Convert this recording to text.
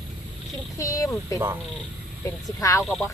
ครีมๆ เป็น บ่ เป็นสีขาวก็บ่